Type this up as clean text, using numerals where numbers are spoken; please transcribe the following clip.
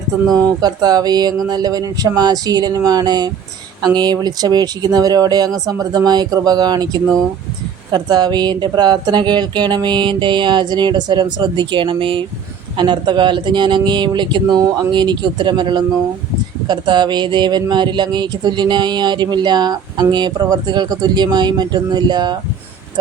ഉയർത്തുന്നു. കർത്താവേ, അങ്ങ് നല്ലവനും ക്ഷമാശീലനുമാണ്. അങ്ങയെ വിളിച്ചപേക്ഷിക്കുന്നവരോട് അങ്ങ് സമൃദ്ധമായ കൃപ കാണിക്കുന്നു. കർത്താവേ, എന്റെ പ്രാർത്ഥന കേൾക്കണമേ. എന്റെ യാചനയുടെ സ്വരം ശ്രദ്ധിക്കണമേ. അനർത്ഥകാലത്ത് ഞാൻ അങ്ങയെ വിളിക്കുന്നു, അങ്ങ് എനിക്ക് ഉത്തരമരുളുന്നു. കർത്താവേ, ദേവന്മാരിൽ അങ്ങേക്ക് തുല്യനായി ആരുമില്ല. അങ്ങേ പ്രവൃത്തികൾക്ക് തുല്യമായി മറ്റൊന്നുമില്ല.